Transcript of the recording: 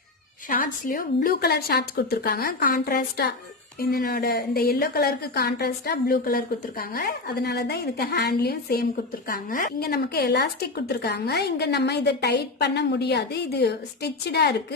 ஷார்ட்ஸ்லயும் blue colour shorts கொடுத்துருக்காங்க. கான்ட்ராஸ்டா என்னோட இந்த எல்லோ கலருக்கு கான்ட்ராஸ்டா ப்ளூ கலர் கொடுத்துருக்காங்க. அதனாலதான் இதுக்கு ஹேண்ட்லயும் சேம் கொடுத்துருக்காங்க. இங்க நமக்கு எலாஸ்டிக் கொடுத்துருக்காங்க. இங்க நம்ம இதை டைட் பண்ண முடியாது, இது ஸ்டிச்சடா இருக்கு.